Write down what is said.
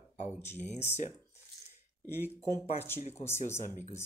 audiência e compartilhe com seus amigos.